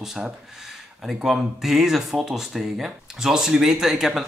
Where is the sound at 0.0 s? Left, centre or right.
Centre.